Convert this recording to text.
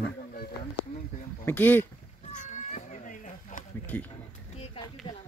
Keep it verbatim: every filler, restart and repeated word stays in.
Mickey Mickey.